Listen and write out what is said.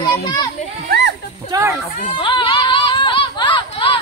Charles!